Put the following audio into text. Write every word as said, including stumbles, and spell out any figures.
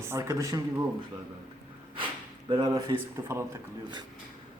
Arkadaşım gibi olmuşlardı artık. Beraber Facebook'ta falan takılıyorduk.